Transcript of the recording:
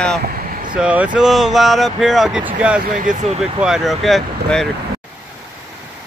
So it's a little loud up here. I'll get you guys when it gets a little bit quieter, okay? Later.